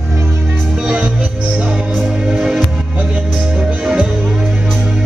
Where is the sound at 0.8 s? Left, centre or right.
Right.